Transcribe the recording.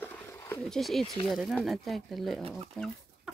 You just eat together. Don't attack the little, okay?